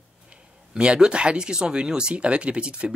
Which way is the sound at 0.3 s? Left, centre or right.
Centre.